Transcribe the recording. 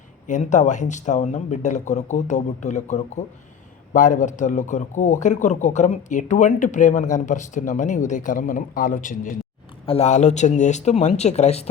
ఎంత వహించుతా ఉన్నాం? బిడ్డల కొరకు, తోబుట్టువుల కొరకు, భార్య భర్తల కొరకు, ఒకరి కొరకు ఒకరం ఎటువంటి ప్రేమను కనపరుస్తున్నామని ఉదయకాలం మనం ఆలోచన చేయాలి. అలా ఆలోచన చేస్తూ మంచి క్రైస్తవ.